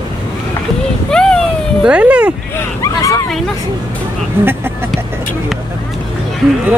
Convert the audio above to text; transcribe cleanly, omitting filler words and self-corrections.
¿Duele? Más o menos.